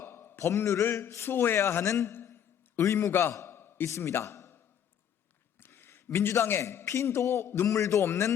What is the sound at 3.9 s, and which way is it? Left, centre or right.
Speech, left.